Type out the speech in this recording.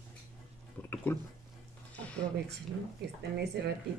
Por tu culpa. Aprovechen, ¿no? Que estén ese ratito.